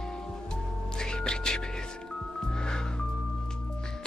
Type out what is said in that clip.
Sì, principessa.